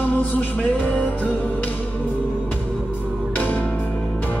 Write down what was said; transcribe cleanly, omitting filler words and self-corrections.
Os medos.